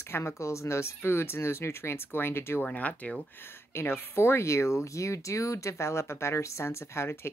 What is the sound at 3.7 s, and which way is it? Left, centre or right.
Speech, left.